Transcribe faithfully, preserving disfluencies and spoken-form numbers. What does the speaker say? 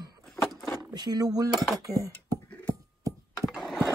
باش يلون لك داك.